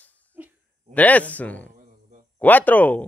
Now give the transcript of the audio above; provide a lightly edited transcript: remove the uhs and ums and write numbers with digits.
Tres. Cuatro.